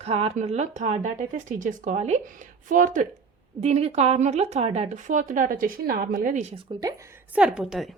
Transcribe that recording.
కార్నర్లో third dot అయితే stitch చేసుకోవాలి. ఫోర్త్ దీనికి కార్నర్లో third dot, fourth dot వచ్చేసి నార్మల్గా తీసేసుకుంటే సరిపోతుంది.